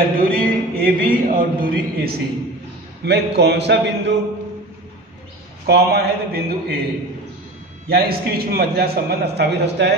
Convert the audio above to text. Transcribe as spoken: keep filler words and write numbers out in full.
दूरी A B और दूरी ए सी में कौन सा बिंदु कॉमन है, तो बिंदु ए, यानी इसके बीच में मध्यमा संबंध स्थापित होता है।